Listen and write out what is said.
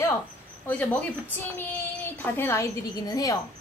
이제 먹이 붙임이 다 된 아이들이기는 해요.